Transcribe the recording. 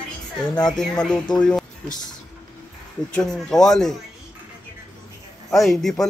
Kaya natin maluto yung lechon kawali. Ay, hindi pala.